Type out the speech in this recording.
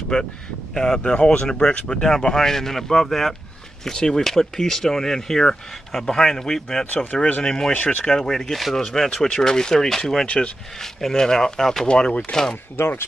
But the holes in the bricks, but down behind and then above that, you can see we've put peastone in here behind the weep vent, so if there is any moisture, it's got a way to get to those vents, which are every 32 inches, and then out the water would come. Don't